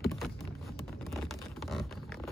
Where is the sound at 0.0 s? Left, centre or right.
Centre.